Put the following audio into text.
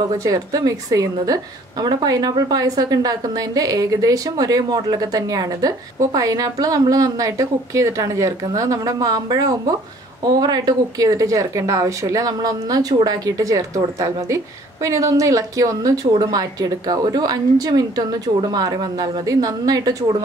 ഒക്കെ ചേർത്ത് മിക്സ് ചെയ്യുന്നത്. നമ്മുടെ പൈനാപ്പിൾ പായസമൊക്കെ ഉണ്ടാക്കുന്നതിന്റെ ഏകദേശം ഒരേ മോഡലൊക്കെ തന്നെയാണിത്. അപ്പോൾ പൈനാപ്പിൾ നമ്മൾ നന്നായിട്ട് കുക്ക് ചെയ്തിട്ടാണ് ചേർക്കുന്നത്. നമ്മുടെ മാമ്പഴം ആകുമ്പോൾ ഓവറായിട്ട് കുക്ക് ചെയ്തിട്ട് ചേർക്കേണ്ട ആവശ്യമില്ല. നമ്മളൊന്ന് ചൂടാക്കിയിട്ട് ചേർത്ത് കൊടുത്താൽ മതി. അപ്പോൾ ഇനി ഇതൊന്ന് ഇളക്കി ഒന്ന് ചൂട് മാറ്റിയെടുക്കുക. ഒരു 5 മിനിറ്റ് ഒന്ന് ചൂട് മാറി വന്നാൽ മതി. നന്നായിട്ട് ചൂട്